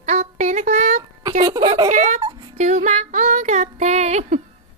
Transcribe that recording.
Up in the club, just look out, do my own good thing.